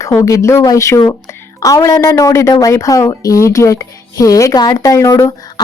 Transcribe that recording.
ಹೋಗಿದ್ಲು ವೈಶು. ಅವಳನ್ನ ನೋಡಿದ ವೈಭವ್, ಈಡಿಯಟ್, ಹೇಗಾಡ್ತಾಳ್ ನೋಡು.